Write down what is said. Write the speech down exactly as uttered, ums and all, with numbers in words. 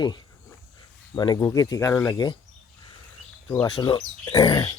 মানে গুকে থেকে আনো লাগে। তো আসলে।